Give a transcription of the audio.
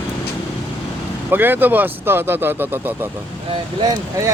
Pag ganito, boss, ito. Eh, Bilen, ay.